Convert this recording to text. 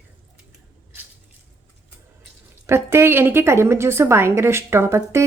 പ്രത്യേക എനിക്ക് കരിമ്പിൻ ജ്യൂസ് ഭയങ്കര ഇഷ്ടമാണ്. പ്രത്യേകിച്ച്.